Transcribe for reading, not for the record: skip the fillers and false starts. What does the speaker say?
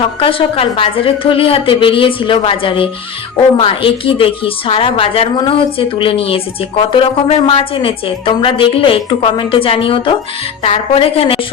সকাল সকাল বাজারের থলি হাতে বেরিয়েছিল বাজারে। ও মা, এ কি দেখি, সারা বাজার মনে হচ্ছে তুলে নিয়ে এসেছে। কত রকমের মাছ এনেছে, তোমরা দেখলে একটু কমেন্টে জানিও তো। তারপর এখানে।